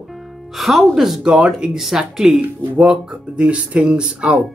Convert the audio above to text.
How does God exactly work these things out?